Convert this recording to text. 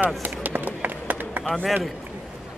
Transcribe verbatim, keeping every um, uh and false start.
Ameriku.